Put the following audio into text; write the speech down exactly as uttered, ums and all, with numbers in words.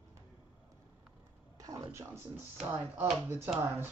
Tyler Johnson, sign of the times.